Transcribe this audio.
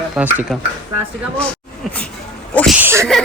പ്ലാസ്റ്റിക്കാ.